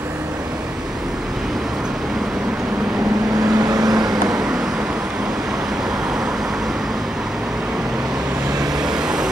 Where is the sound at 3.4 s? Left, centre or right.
Right.